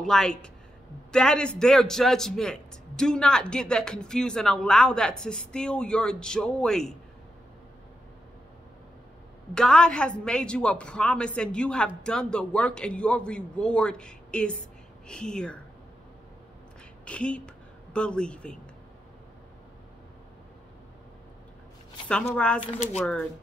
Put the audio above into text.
Like, that is their judgment. Do not get that confused and allow that to steal your joy. God has made you a promise and you have done the work and your reward is here. Keep believing. Summarizing the word.